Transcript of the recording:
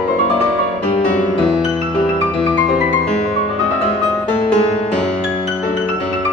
(no speech)